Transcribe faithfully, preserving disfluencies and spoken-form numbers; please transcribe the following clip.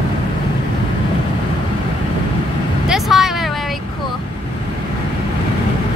This highway very cool.